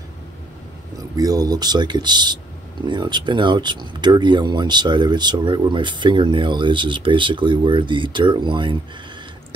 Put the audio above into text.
The wheel looks like it's, you know, it's been out, it's dirty on one side of it, so right where my fingernail is, is basically where the dirt line